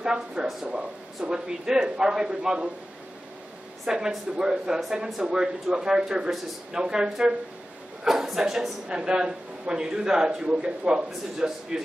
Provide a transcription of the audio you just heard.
Out for us so well. So what we did, our hybrid model segments a word into a character versus no character sections, and then when you do that, you will get, well, this is just using